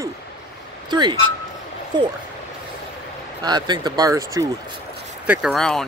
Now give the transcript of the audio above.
2, 3, 4. I think the bar is too thick around.